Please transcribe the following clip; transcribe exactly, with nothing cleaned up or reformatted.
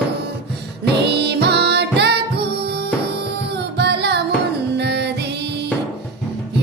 నీ మాటకు బలమున్నది.